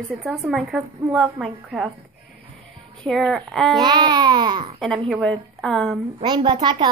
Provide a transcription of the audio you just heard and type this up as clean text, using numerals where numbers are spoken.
It's awesome Minecraft. Love Minecraft. Here and I'm here with Rainbow Taco.